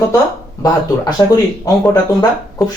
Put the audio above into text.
কত? 72। আশা করি অঙ্কটা তোমরা খুব।